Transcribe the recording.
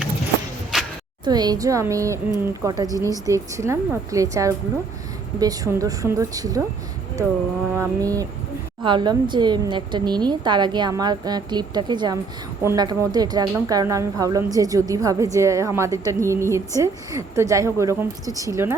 তো এই যে আমি কটা জিনিস দেখছিলাম, ক্লেচারগুলো বেশ সুন্দর সুন্দর ছিল। তো আমি ভাবলাম যে একটা নিয়ে নিই। তার আগে আমার ক্লিপটাকে ওড়নাটার মধ্যে এটা রাখলাম, কারণ আমি ভাবলাম যে যদি ভাবে যে আমাদেরটা নিয়ে নিয়েছে। তো যাই হোক, ওইরকম কিছু ছিল না।